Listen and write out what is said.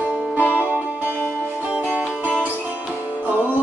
Oh.